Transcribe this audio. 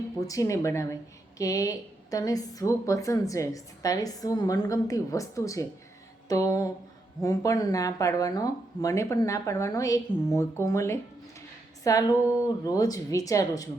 પૂછીને બનાવે કે તને શું પસંદ છે, તારી શું મનગમતી વસ્તુ છે, તો હું પણ ના પાડવાનો, મને પણ ના પાડવાનો એક મોકો મળે. સાલું રોજ વિચારું છું.